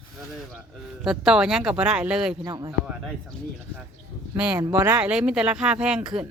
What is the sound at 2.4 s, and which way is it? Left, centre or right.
Speech, centre.